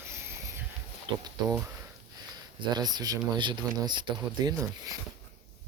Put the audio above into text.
Тобто зараз вже майже 12 година.